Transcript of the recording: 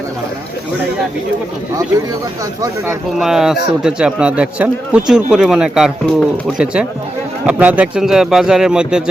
কার্পু মাছ উঠেছে, আপনারা দেখছেন প্রচুর পরিমাণে কার্পু উঠেছে। আপনারা দেখছেন যে বাজারের মধ্যে।